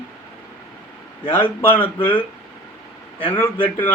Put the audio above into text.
யாழ்ப்பாணத்தில் 208.